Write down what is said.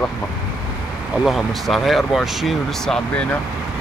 الرحمة، الله المستعان. هي 24 ولسه عبينا.